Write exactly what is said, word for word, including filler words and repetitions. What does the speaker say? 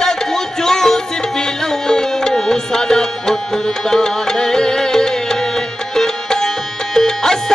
Juice पिलाऊं साडा पुत्र ताले।